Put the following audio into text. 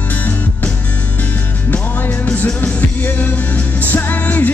Morgens öm 4 zeig